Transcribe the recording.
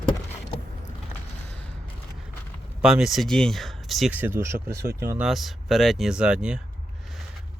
Пам'ять сидінь всіх сідушок присутня у нас, передні і задні.